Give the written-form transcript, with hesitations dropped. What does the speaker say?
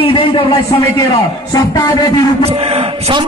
इभेन्टहरूलाई समेटेर सप्ताहव्यापी रूपमा।